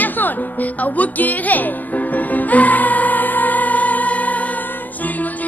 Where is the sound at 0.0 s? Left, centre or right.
Left.